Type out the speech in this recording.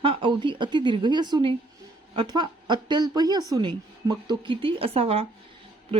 हा अवधी अतिदीर्घही असू नये अथवा अत्यल्पही असू नये. मग तो किती असावा?